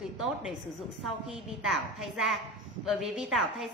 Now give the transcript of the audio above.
Tốt để sử dụng sau khi vi tảo thay da. Bởi vì vi tảo thay